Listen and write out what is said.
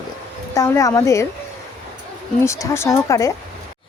তাহলে আমাদের নিষ্ঠা সহকারে।